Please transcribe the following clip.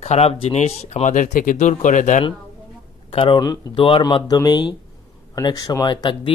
খারাপ জিনিস আমাদের থেকে দূর করে দেন, কারণ দোয়ার মাধ্যমেই অনেক সময় তাকদীর।